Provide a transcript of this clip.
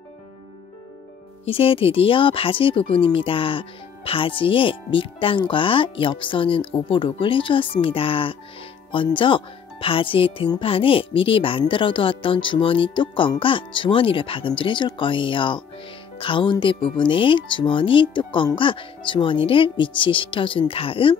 이제 드디어 바지 부분입니다. 바지의 밑단과 옆선은 오버록을 해주었습니다. 먼저 바지의 등판에 미리 만들어 두었던 주머니 뚜껑과 주머니를 박음질 해줄 거예요. 가운데 부분에 주머니 뚜껑과 주머니를 위치시켜 준 다음